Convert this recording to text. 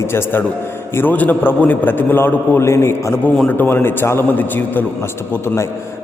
చేస్తాడు. ఈ రోజున ప్రభువుని బ్రతిమలాడుకోలేని అనుభవం ఉండటం వలనే చాలామంది జీవితాలు నష్టపోతున్నాయి.